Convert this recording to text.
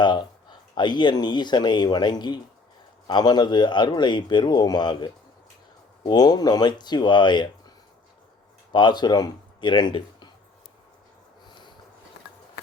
ஐயன் ஈசனை வணங்கி அவனது அருளை பெறுவோமாக. ஓம் நமச்சிவாய. பாசுரம் 2.